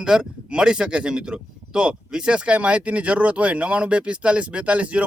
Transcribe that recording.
અંદર મળી શકે છે મિત્રો. તો વિશેષ કાંઈ માહિતીની જરૂરત હોય, 99245 420.